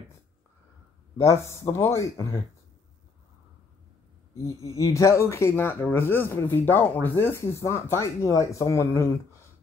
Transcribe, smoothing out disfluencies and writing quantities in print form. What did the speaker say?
That's the point. You tell Uke not to resist, but if he don't resist, he's not fighting you like someone who